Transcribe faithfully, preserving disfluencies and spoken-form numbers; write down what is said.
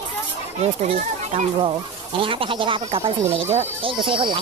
Used to be come वो, यानी यहाँ पे हर जगह आपको कपल्स मिलेंगे जो एक दूसरे को।